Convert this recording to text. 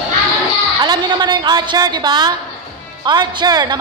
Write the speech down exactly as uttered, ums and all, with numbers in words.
Alam niyo naman na yung archer, di ba? Archer na.